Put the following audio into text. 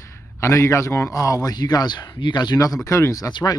I know you guys are going, oh, well, you guys do nothing but coatings. That's right.